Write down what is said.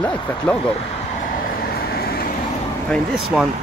Like that logo. I mean, this one